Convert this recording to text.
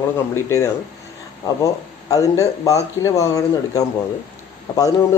Complete ചെയ്തതാണ്. അപ്പോൾ അതിന്റെ ബാക്കിയുള്ള ഭാഗമാണ് ഇന്ന് എടുക്കാൻ പോകുന്നത്. അപ്പോൾ അതിനു മുമ്പ്.